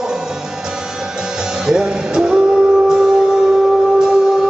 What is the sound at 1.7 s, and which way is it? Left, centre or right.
Music, centre.